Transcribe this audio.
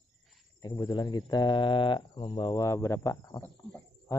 Ini kebetulan kita membawa berapa? Empat.